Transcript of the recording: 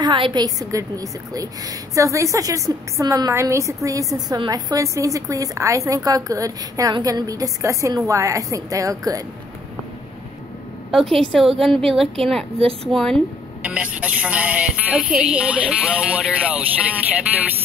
How I base a good Musical.ly. So these are just some of my Musicallys and some of my friends' Musicallys I think are good, and I'm going to be discussing why I think they are good. Okay, so we're going to be looking at this one. Okay, here it is. Bro, what are those? Should've kept the